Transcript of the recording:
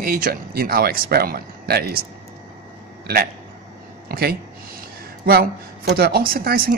Agent in our experiment, that is lead. Okay, well, for the oxidizing